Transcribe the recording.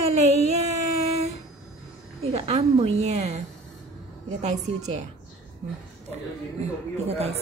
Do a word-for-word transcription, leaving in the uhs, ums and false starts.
你啊，呢個阿妹啊，呢個大小姐啊，嗯，呢個大。